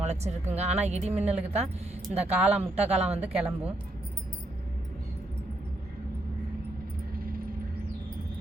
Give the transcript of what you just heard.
முளைச்சிருக்குங்க. ஆனால் இடி மின்னலுக்கு தான் இந்த காளான், முட்டை காளான் வந்து கிளம்பும்.